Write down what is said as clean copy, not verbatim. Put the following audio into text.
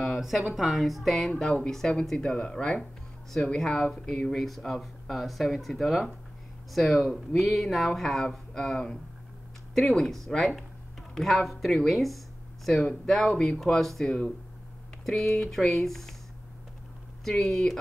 7 times 10, that will be $70, right? So we have a risk of $70. So we now have 3 wins, right? We have 3 wins. So that will be equals to 3 trades, 3.